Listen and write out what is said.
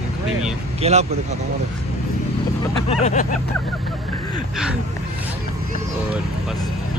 खड़ी हुई हैं। केला आपको दिखाता हूँ। और बस।